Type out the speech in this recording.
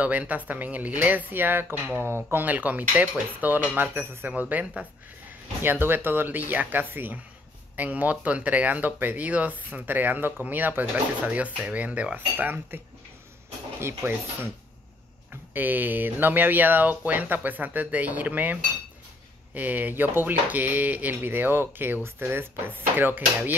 Ventas también en la iglesia, como con el comité, pues todos los martes hacemos ventas. Y anduve todo el día casi en moto entregando pedidos, entregando comida, pues gracias a Dios se vende bastante. Y pues no me había dado cuenta, pues antes de irme, yo publiqué el video que ustedes pues creo que ya vieron.